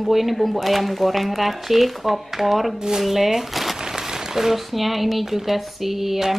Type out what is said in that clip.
Ini bumbu ayam goreng racik, opor, gulai. Terusnya ini juga siram.